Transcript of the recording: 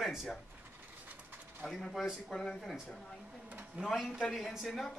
Diferencia? ¿Alguien me puede decir cuál es la diferencia? No hay inteligencia. No hay inteligencia innata.